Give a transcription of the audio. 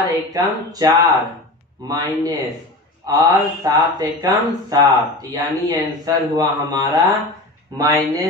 एकम 4 minus और 7 एकम 7, यानी answer हुआ हमारा माइनस।